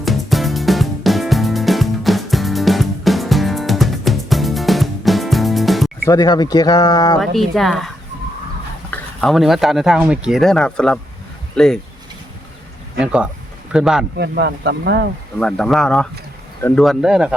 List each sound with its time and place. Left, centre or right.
0.0 s music: centre
6.1 s speech: centre
7.2 s speech: centre
8.9 s speech: centre
13.0 s speech: centre
14.2 s speech: right
15.4 s speech: centre